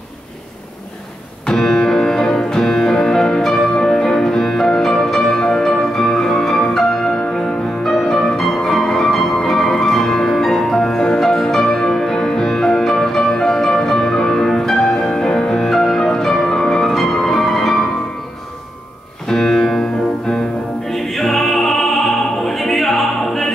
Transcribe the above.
Libiamo, libiamo.